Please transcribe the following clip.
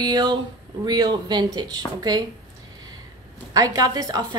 Real, real vintage, okay? I got this